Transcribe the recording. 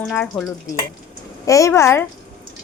আর হলুদ দিয়ে। এইবার।